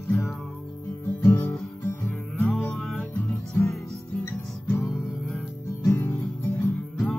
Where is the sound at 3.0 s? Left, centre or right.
Left.